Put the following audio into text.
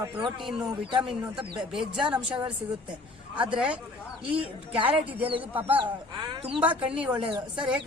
Protein, vitamin ಅಂತ ಬೇಜಾನ್ ಅಂಶಗಳು ಸಿಗುತ್ತೆ. ಆದ್ರೆ ಈ ಕ್ಯಾರೆಟ್ ಇದೆಯಲ್ಲ, ಇದು ಪಾಪ ತುಂಬಾ ಕಣ್ಣಿಗೆ ಒಳ್ಳೇದು ಸರ್.